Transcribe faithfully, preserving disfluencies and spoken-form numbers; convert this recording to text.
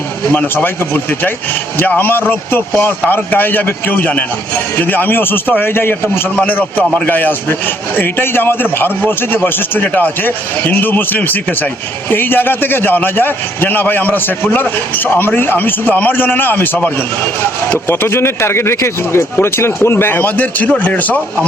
মানে সবাইকে বলতে চাই যে আমার রক্ত ক- কার গায়ে যাবে কেউ জানে না। যদি আমি অসুস্থ হয়ে যাই, একটা মুসলমানের রক্ত আমার গায়ে আসবে। এইটাই যে আমাদের ভারতবর্ষে যে বৈশিষ্ট্য যেটা আছে, হিন্দু, মুসলিম, শিখ, ইসাই, এই জায়গা থেকে জানা যায় যে না ভাই, আমরা সেকুলার। আমি আমি শুধু আমার জন্য না, আমি সবার জন্য। তো কতজনের টার্গেট রেখে করেছিলেন? কোন ব্যাংক? আমাদের ছিল দেড়শো।